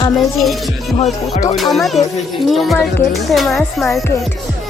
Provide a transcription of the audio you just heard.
আমেজে ভরপুর। তো আমাদের new market famous market.